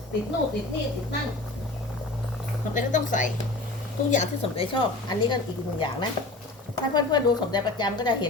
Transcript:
ติดนู่นติดนี่ติดนั่น สมใจก็ต้องใส่ ทุกอย่างที่สมใจชอบ อันนี้ก็อีกหนึ่งอย่างนะ ถ้าเพื่อนๆดูสมใจประจำก็จะเห็น